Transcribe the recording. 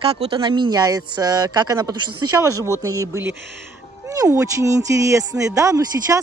Как вот она меняется, как она, потому что сначала животные ей были не очень интересные, да, но сейчас.